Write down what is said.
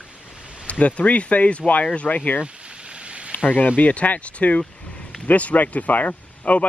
The three-phase wires right here are going to be attached to this rectifier. Oh, by